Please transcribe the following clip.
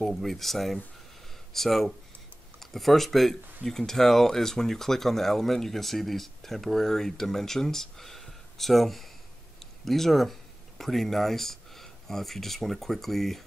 Will be the same. So the first bit you can tell is when you click on the element, you can see these temporary dimensions. So these are pretty nice if you just want to quickly